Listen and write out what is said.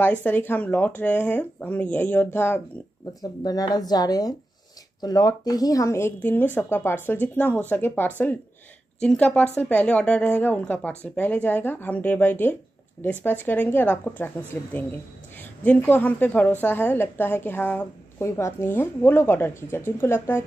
22 तारीख हम लौट रहे हैं, हम अयोध्या मतलब बनारस जा रहे हैं, तो लौटते ही हम एक दिन में सबका पार्सल जितना हो सके पार्सल, जिनका पार्सल पहले ऑर्डर रहेगा उनका पार्सल पहले जाएगा। हम day by day dispatch करेंगे और आपको ट्रैकिंग स्लिप देंगे। जिनको हम पे भरोसा है, लगता है कि हाँ कोई बात नहीं है, वो लोग ऑर्डर कीजिए। जिनको लगता है।